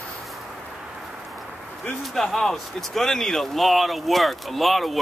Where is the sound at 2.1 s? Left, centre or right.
Centre.